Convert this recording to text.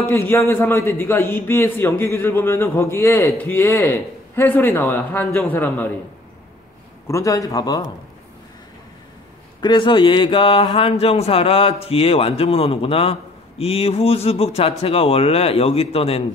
2학년 3학년 때 네가 EBS 연계 교재를 보면은 거기에 뒤에 해설이 나와요. 한정사란 말이. 그런지 아닌지 봐봐. 그래서 얘가 한정사라 뒤에 완전문 오는구나. 이 whose book 자체가 원래 여기 있던.